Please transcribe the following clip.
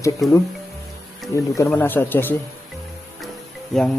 Cek dulu indukan mana saja sih yang